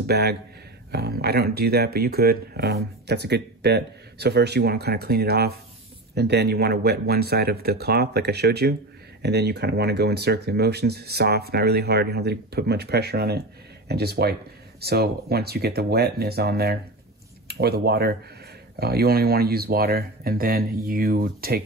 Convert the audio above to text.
Bag. I don't do that, but you could. That's a good bet. So first you want to kind of clean it off, and then you want to wet one side of the cloth like I showed you, and then you kind of want to go in circular motions, soft, not really hard. You don't have to put much pressure on it, and just wipe. So once you get the wetness on there, or the water, you only want to use water, and then you take